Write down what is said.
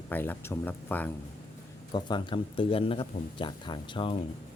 ไปรับชมรับฟัง ก็ฟังคำเตือนนะครับผมจากทางช่อง